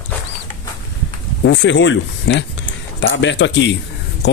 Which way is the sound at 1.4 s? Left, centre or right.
Left.